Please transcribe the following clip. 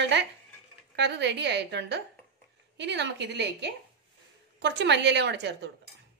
നമ്മളുടെ കറി റെഡി ആയിട്ടുണ്ട്. ഇനി നമുക്കിതിലേക്ക് കുറച്ച് മല്ലിയില കൂടെ ചേർത്ത് കൊടുക്കാം.